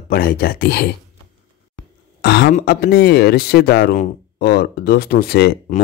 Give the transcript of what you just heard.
पढ़ाई जाती है। हम अपने रिश्तेदारों और दोस्तों से।